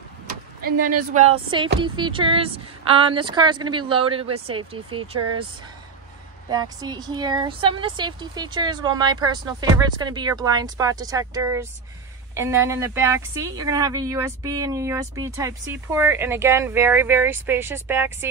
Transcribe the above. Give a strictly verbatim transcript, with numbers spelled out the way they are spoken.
And then as well, safety features. Um, this car is gonna be loaded with safety features. Back seat here. Some of the safety features, well, my personal favorite is gonna be your blind spot detectors. And then in the back seat, you're gonna have your U S B and your U S B type C port. And again, very, very spacious back seat.